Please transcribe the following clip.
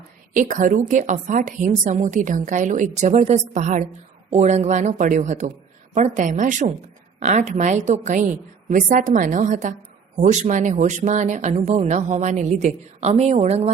એ ખરું કે અફાટ હિમસમૂહથી ઢંકાયેલો એક જબરદસ્ત પહાડ ઓળંગવાનો પડ્યો હતો, પણ તેમાં શું? 8 માઇલ તો કંઈ વિસાતમાં ન હતા. હોશમાં ને હોશમાં અને અનુભવ ન હોવાને લીધે અમે એ ઓળંગવા.